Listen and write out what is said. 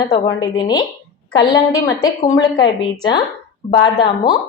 ತೊಗೊಂಡಿದ್ದೀನಿ. ಕಲ್ಲಂಗಡಿ ಮತ್ತು ಕುಂಬಳಕಾಯಿ ಬೀಜ, ಬಾದಾಮು.